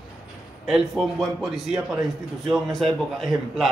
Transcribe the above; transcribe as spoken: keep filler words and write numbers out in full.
Él fue un buen policía para la institución en esa época, ejemplar.